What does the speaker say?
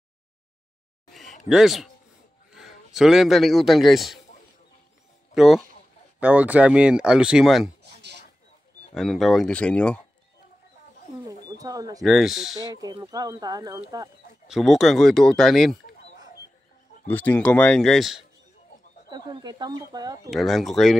Guys, sulian tanig utan guys. Ito, tawag sa amin alusiman. Anong tawag dito sa inyo? Guys, subukan ko ito utanin. Gusto yung kumain guys. Dalhan ko kayo.